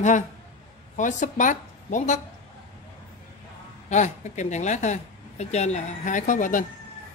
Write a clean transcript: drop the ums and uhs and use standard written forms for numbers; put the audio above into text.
Ha, khối sub bass 4 tấc. Rồi, cái kèm đèn led ha. Ở trên là hai khối vệ tinh.